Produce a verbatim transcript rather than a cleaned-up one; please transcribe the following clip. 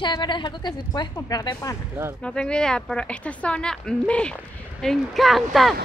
Chévere, es algo que sí puedes comprar de pana. Claro. No tengo idea, pero esta zona me encanta.